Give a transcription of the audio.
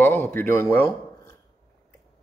All. Hope you're doing well.